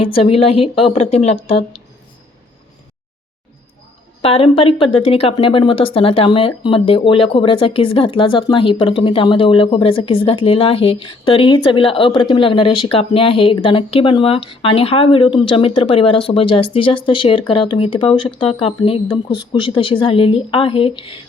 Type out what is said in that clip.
चवीलाही अप्रतिम लागतात. पारंपरिक पद्धतीने कापण्या बनवत असताना त्यामध्ये ओल्या खोबऱ्याचा किस घातला जात नाही, परंतु मी त्यामध्ये ओल्या खोबऱ्याचा किस घातलेला आहे. तरीही चवीला अप्रतिम लागणारी अशी कापणी आहे. एकदा नक्की बनवा आणि हा व्हिडिओ तुमच्या मित्रपरिवारासोबत जास्तीत जास्त शेअर करा. तुम्ही इथे पाहू शकता, कापणी एकदम खुसखुशीत अशी झालेली आहे.